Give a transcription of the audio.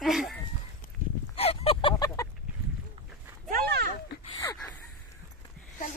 चला.